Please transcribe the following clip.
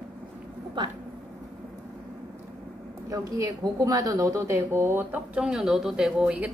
호박. 여기에 고구마도 넣어도 되고 떡 종류 넣어도 되고 이게.